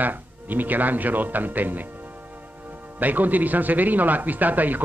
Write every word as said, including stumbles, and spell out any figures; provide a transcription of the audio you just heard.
Di Michelangelo ottantenne. Dai conti di San Severino l'ha acquistata il